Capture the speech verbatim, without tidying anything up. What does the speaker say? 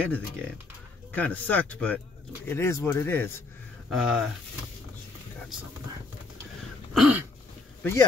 End of the game. Kind of sucked, but it is what it is. Uh, got something there. But yeah.